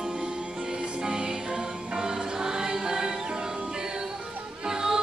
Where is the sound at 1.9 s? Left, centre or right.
Centre.